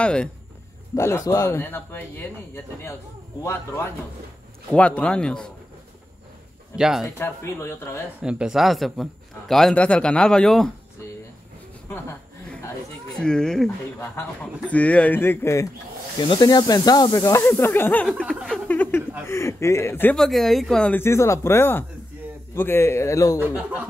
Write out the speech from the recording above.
Dale suave. La nena, pues, Jenny, ya tenía 4 años. 4 años. Ya. Empecé a echar filo y otra vez. Empezaste, pues. Cabal, entraste al canal, va yo. Sí. Ahí sí que. Sí. Ahí vamos. Sí, ahí sí que no tenía pensado, pero cabal entró al canal. Y, sí, porque ahí cuando les hizo la prueba. Porque lo,